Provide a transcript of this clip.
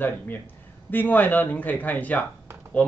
在里面。另外呢，您可以看一下我。